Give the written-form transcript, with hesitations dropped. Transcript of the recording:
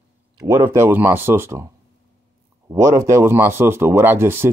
What if that was my sister? What if that was my sister? Would I just sit